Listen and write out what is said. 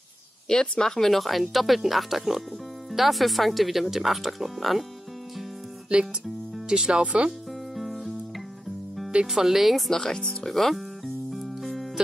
Jetzt machen wir noch einen doppelten Achterknoten. Dafür fangt ihr wieder mit dem Achterknoten an, legt die Schlaufe, legt von links nach rechts drüber,